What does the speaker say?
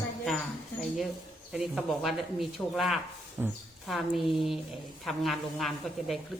จ้าได้เยอะทีนี้เขาบอกว่ามีโชคลาภ ถ้ามีทำงานโรงงานก็จะได้